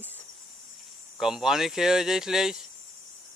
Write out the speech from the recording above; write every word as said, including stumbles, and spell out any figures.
कम पानी के हो जइस ले।